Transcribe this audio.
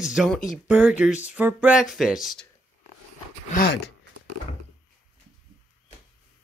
Don't eat burgers for breakfast. Ugh.